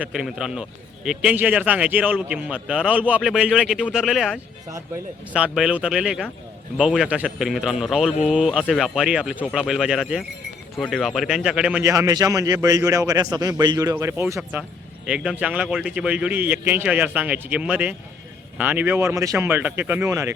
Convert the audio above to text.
शेतकरी मित्रांनो, 81,000 सांगायची राहुल भाऊ किंमत. तर राहुल भाऊ, आपले बैलजोड्या किती उतरलेले आज? सात बैल. सात बैल उतरलेले आहे का? बघू शकता शेतकरी मित्रांनो, राहुल भाऊ असे व्यापारी आपले चोपडा बैल बाजाराचे छोटे व्यापारी. त्यांच्याकडे म्हणजे हमेशा म्हणजे बैलजोड्या वगैरे असतात. तुम्ही बैलजोडी वगैरे पाहू शकता. एकदम चांगल्या क्वालिटीची बैलजोडी, 81,000 सांगायची किंमत आहे आणि व्यवहारमध्ये 100% कमी होणार आहे.